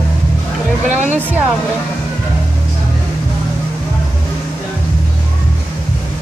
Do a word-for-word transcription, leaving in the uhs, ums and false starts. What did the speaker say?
Il problema non si apre.